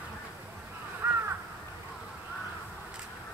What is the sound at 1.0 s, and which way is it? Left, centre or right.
Crow, right.